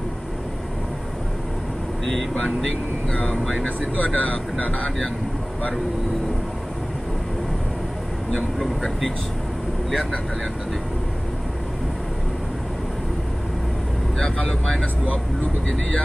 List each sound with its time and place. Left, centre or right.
2.0 s vehicle: centre
3.1 s speech: left
3.3 s speech: centre
3.6 s speech: left
8.5 s speech: centre
14.2 s speech: left